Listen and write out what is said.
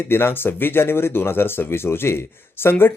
दिनांक 26 जानेवारी 2026 रोजी संघटने.